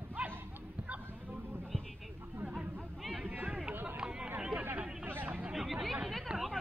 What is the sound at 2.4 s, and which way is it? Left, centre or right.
Chatter, centre.